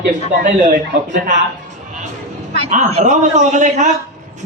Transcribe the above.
เก็บคูปองได้เลยขอบคุณนะครับ อ่ะเรามาต่อกันเลยครับ